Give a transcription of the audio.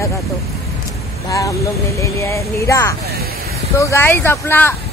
लगा तो भाई हम लोग ने ले लिया है नीरा। तो गाइस, अपना।